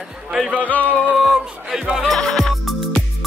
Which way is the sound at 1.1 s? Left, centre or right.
Centre.